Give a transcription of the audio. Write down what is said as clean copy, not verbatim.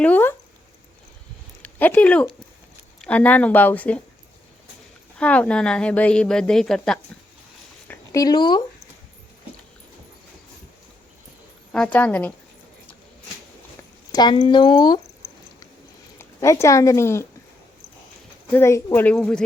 ટીલું, એ ટીલું, આ નાનું બાવ છે, હાવ નાના હે ભાઈ, એ બધે કરતા. ટીલું, આ ચાંદની, ચાંદનું, એ ચાંદની, જદાઈ ઓલી ઊભી થઈ.